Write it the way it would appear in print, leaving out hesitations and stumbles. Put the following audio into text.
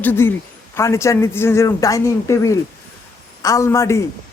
যদি ফার্নিচার নিতে চান, যেরকম ডাইনিং টেবিল, আলমারি।